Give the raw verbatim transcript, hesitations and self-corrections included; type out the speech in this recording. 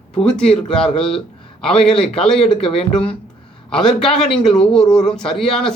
புகுத்தி இருக்கிறார்கள். அவைகளை களை எடுக்க வேண்டும். அதற்காக நீங்கள் ஒவ்வொருவரும் சரியான.